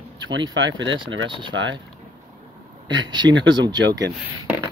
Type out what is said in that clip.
25 for this and the rest is 5? She knows I'm joking.